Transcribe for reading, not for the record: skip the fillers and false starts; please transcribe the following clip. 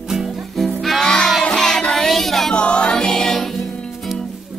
I hammer in the morning.